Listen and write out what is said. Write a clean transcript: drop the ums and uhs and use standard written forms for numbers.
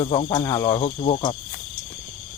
2566 ครับ